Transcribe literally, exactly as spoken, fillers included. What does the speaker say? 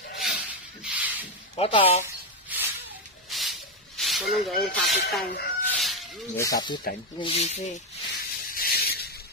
Foto. Kono gawe sapu tank. Gawe sapu tank. Nggih.